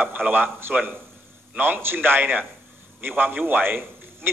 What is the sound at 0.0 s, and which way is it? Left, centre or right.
A man's voice, right.